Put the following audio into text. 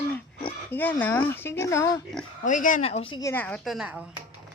Higa na. Sige na. O, higa na. O, sige na. O, ito na, o.